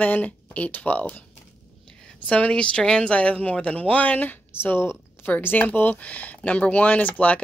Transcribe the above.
8, 12. Some of these strands I have more than one. So for example, number 1 is Black.